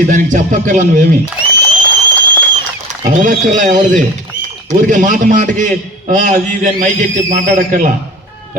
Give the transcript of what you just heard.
దానికి చెప్పక్కర్లా, నువ్వేమి అరవక్కర్లా, ఎవరిది ఊరికే మాట మాటకి అది ఇది అని మైకెట్టి మాట్లాడక్కర్లా.